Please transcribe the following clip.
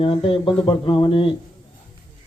ఎంతో ఇబ్బంది పడుతున్నామని.